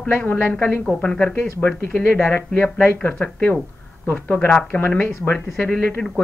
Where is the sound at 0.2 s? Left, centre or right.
Left.